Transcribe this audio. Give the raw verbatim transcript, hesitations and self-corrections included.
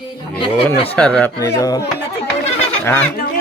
Yun, ang sarap nito. Ha?